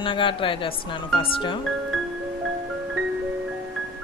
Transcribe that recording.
చిన్నగా ట్రై చేస్తున్నాను ఫస్ట్.